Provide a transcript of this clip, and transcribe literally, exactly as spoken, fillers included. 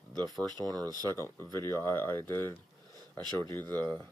The first one or the second video I, I did, I showed you the